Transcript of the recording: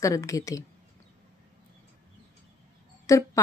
करत घेते. तर.